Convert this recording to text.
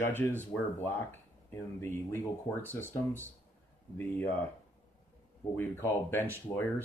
Judges wear black in the legal court systems. The what we would call benched lawyers.